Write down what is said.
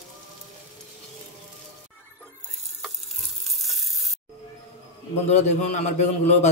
বন্ধুরা দেখুন আমার বেগুনগুলো।